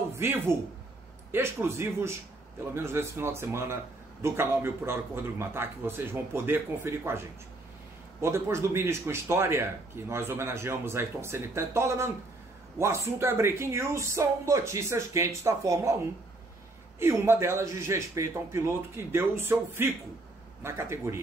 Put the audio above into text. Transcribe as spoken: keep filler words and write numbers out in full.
Vivo, exclusivos, pelo menos nesse final de semana, do canal Mil Por Hora com o Rodrigo Mattar, que vocês vão poder conferir com a gente. Bom, depois do Minis com História, que nós homenageamos Ayrton Senna e Ted Toleman, o assunto é Breaking News, são notícias quentes da Fórmula um. E uma delas diz respeito a um piloto que deu o seu fico na categoria.